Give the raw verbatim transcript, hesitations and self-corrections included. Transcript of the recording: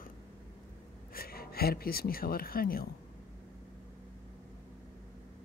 Herb jest Michał Archanioł.